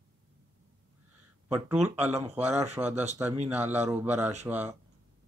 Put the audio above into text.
په ټول عالم خوره شوه، دا ستا مینه لر و بره شوه.